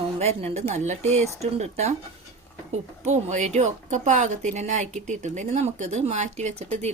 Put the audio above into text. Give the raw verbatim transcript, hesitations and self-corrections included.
വരുന്നുണ്ട്. നല്ല ടേസ്റ്റ് ഉണ്ട് കേട്ടോ. ഉപ്പും എരിവും ഒക്കെ പാകത്തിന് തന്നെ ആക്കിയിട്ടിട്ടുണ്ട്. ഇനി നമുക്കിത് മാറ്റി വെച്ചിട്ട് ഇതിൽ.